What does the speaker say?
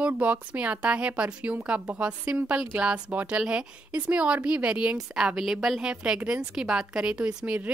Box में आता है परफ्यूम का बहुत simple glass bottle है। इसमें और भी वेरिएंट्स अवेलेबल हैं। फ्रेग्रेंस की बात करें तो इसमें।